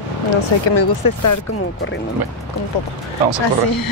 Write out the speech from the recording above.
No sé, que me gusta estar como corriendo con todo. Vamos a correr.